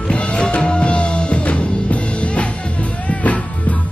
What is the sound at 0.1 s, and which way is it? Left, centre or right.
Music, left.